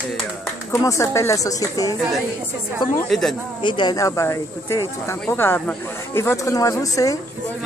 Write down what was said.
Comment s'appelle la société? Eden. Comment? Eden. Eden. Ah bah écoutez, tout un programme. Et votre nom à vous, c'est?